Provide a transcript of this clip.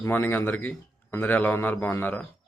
Good morning అందరికీ. అందరూ ఎలా ఉన్నారు? బాగున్నారా?